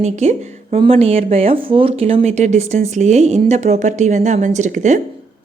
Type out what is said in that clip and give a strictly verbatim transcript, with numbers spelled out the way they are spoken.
ரொம்ப நியர்பையாக four kilometre டிஸ்டன்ஸ்லேயே இந்த property வந்து அமைஞ்சிருக்குது.